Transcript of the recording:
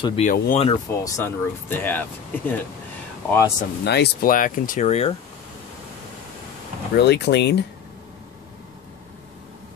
Would be a wonderful sunroof to have. Awesome. Nice black interior. Really clean.